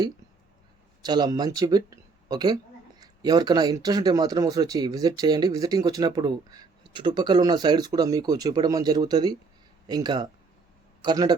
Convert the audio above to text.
చాలా మంచి bit. Okay, ఎవరికైనా ఇంట్రెస్ట్ ఉంటే మాత్రం ఒకసారి వచ్చి విజిట్ చేయండి. విజిటింగ్కి వచ్చినప్పుడు చుట్టుపక్కల ఉన్న సైడ్స్ కూడా మీకు చూపడం అని జరుగుతుంది. ఇంకా కర్ణాటక.